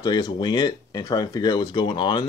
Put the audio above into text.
I guess, wing it and try and figure out what's going on in